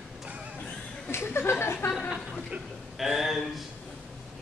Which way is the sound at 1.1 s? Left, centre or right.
Left.